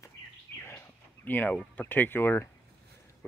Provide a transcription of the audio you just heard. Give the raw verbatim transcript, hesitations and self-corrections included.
you know, particular.